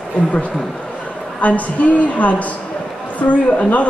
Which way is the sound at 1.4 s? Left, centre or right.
Left.